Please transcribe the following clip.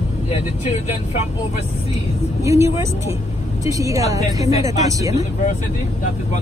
Yeah, the children from overseas. University，这是一个开门的大学吗？ University. That is one.